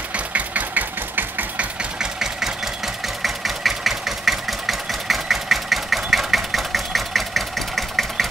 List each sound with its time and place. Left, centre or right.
0.1 s engine: right
1.8 s engine: centre